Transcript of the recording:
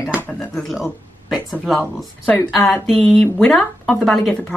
To happen that there's little bits of lulls. So the winner of the Baillie Gifford